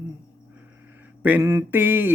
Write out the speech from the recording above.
เป๋นตี้